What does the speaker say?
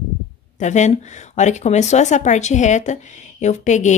Tá vendo? A hora que começou essa parte reta, eu peguei.